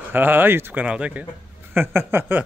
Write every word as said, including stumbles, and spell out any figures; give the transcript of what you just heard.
Ha, YouTube kanalda aka.